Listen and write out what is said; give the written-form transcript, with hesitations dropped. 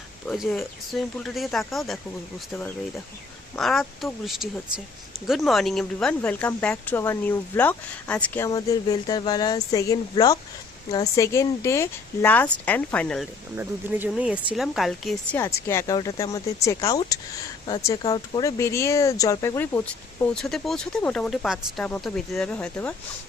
ওই যে সুইমিং পুলটার দিকে তাকাও, দেখো বুঝতে পারবে। এই দেখো মারাত্মক বৃষ্টি হচ্ছে। Good morning everyone, welcome back to our new vlog. আজকে আমাদের বেলতারবালা second vlog, second day, last and final day. আমরা দুদিনের জন্যই এসেছিলাম, কালকে এসেছি, আজকে 11টাতে আমাদের চেক আউট করে বেরিয়ে জলপাইগুড়ি পৌঁছতে পৌঁছতে মোটামুটি 5টা মতো বেজে যাবে হয়তোবা।